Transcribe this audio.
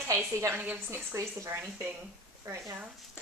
Okay, so you don't want to give us an exclusive or anything right now?